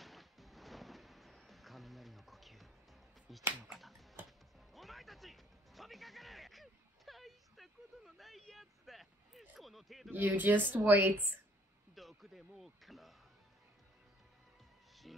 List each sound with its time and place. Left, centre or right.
0.0 s music: centre
3.3 s finger snapping: centre
4.7 s music: centre
10.1 s speech: right
11.9 s a sound: centre
15.0 s a sound: centre